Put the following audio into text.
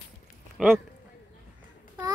Look.